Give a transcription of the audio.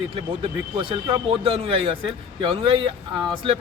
इथले बौद्ध भिक्खू असेल किंवा बौद्ध अनुयायी असेल, ते अनुयायी असले.